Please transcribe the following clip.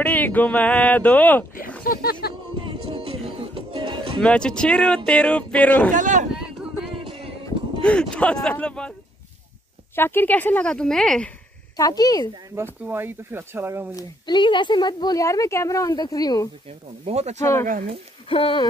घुमा दो मैं छिरू तेरू पेरू। शाकिर कैसे लगा तुम्हें? शाकिर बस तू आई तो फिर अच्छा लगा मुझे। प्लीज ऐसे मत बोल यार, मैं कैमरा ऑन रख रही हूँ। बहुत अच्छा लगा हमें। हाँ।